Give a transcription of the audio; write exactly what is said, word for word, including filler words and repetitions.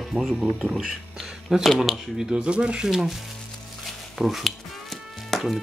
Може, було б дорожче. На цьому наше відео завершуємо. Прошу, хто не